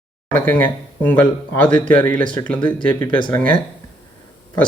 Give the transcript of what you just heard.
வணக்கங்க. உங்கள் Aditya real எஸ்டேட்லேருந்து JP பேசுகிறேங்க.